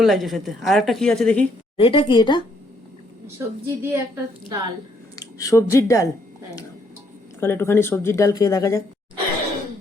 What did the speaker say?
লাগছে খেতে। আর একটা কি আছে দেখি, এটা কি? এটা সবজি দিয়ে একটা ডাল। সবজির ডাল। হ্যাঁ। তাহলে একটুখানি সবজির ডাল খেয়ে দেখা যাক।